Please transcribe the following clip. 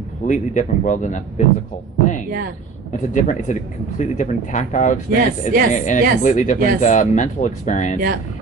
Completely different world than a physical thing. Yeah. It's a completely different tactile experience. And a completely different mental experience. Yeah.